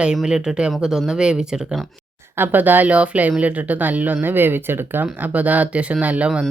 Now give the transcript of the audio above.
ഫ്ലെയിമിലിട്ടിട്ട് നമുക്കിതൊന്ന് വേവിച്ചെടുക്കണം. അപ്പോൾ അതാ ലോ ഫ്ലെയിമിലിട്ടിട്ട് നല്ലൊന്ന് വേവിച്ചെടുക്കാം. അപ്പോൾ അതാ അത്യാവശ്യം നല്ല വന്ന്.